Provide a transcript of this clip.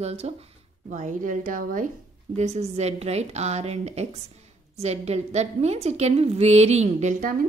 Also y delta y, this is z, right, r and x, z delta. That means it can be varying. Delta means